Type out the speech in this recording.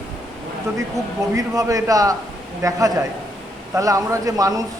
যদি খুব গভীরভাবে এটা দেখা যায়, তাহলে আমরা যে মানুষ।